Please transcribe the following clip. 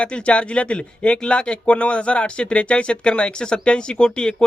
4 जिल्ह्यातील 1,89,843 शेतकऱ्यांना 187 कोटी.